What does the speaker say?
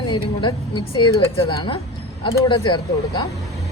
നീരും കൂടെ മിക്സ് ചെയ്ത് വെച്ചതാണ്, അതുകൂടെ ചേർത്ത് കൊടുക്കാം.